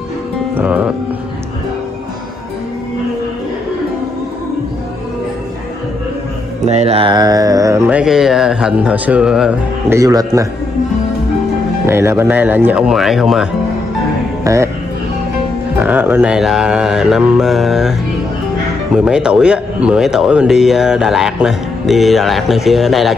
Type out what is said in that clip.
Đó. Đây là mấy cái hình hồi xưa đi du lịch nè. Này là bên đây là nhà ông ngoại không à. Đấy. Đó, bên này là năm mười mấy tuổi á, mười mấy tuổi mình đi Đà Lạt nè, đi Đà Lạt này kia. Đây là.